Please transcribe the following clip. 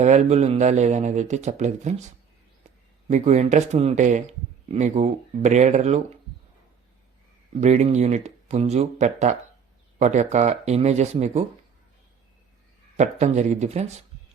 Available ఉందా లేదా అనేది అయితే చెప్పలేదు ఫ్రెండ్స్. మీకు ఇంట్రెస్ట్ ఉంటే మీకు బ్రీడర్లు, బ్రీడింగ్ యూనిట్, పుంజు, పెట్ట వాటి యొక్క ఇమేజెస్ మీకు పెట్టడం జరిగింది ఫ్రెండ్స్.